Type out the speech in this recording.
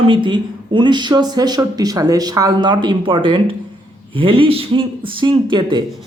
সমিতি 1966 সালে, সাল not important, হেলসিঙ্কিতে।